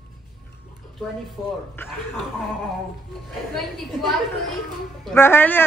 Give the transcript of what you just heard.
24. 24 dijo. Rogelio.